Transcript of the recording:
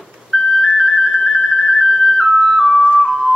(no speech)